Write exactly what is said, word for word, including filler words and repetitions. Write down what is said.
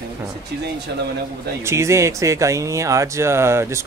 हाँ। चीज़ें इंशाल्लाह मैंने आपको बताया, चीज़ें एक से एक आई हुई हैं आज। जिसको।